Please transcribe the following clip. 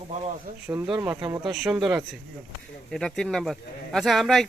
ভালো আছে। সুন্দর, মাথা মাথা সুন্দর আছে। এটা 3 নাম্বার। আচ্ছা, আমরা।